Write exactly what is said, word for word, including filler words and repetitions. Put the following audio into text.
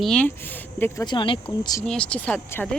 নিয়ে দেখতে পাচ্ছেন অনেক কঞ্চি নিয়ে এসছে ছাদে।